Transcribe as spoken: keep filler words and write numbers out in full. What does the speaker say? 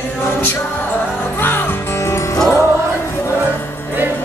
Child.